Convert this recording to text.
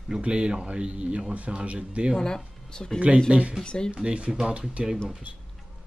Donc là, il refait un jet de dés, ouais. Voilà. Sauf que je vais faire Donc là, un quick save. Là, il fait pas un truc terrible en plus.